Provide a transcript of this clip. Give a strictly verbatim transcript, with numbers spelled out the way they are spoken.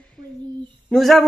Nous avons